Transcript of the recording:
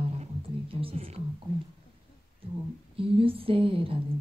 라고도 얘기할 수 있을 것 같고요. 또 인류세라는.